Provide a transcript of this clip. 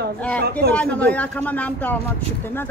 Dedi ay mama, yakama mənim davam düşübdür. Mən